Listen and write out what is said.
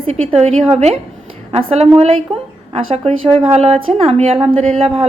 Recipe তৈরি হবে। আসসালামু আলাইকুম, আশা করি সবাই ভালো আছেন। আমি আলহামদুলিল্লাহ ভালো।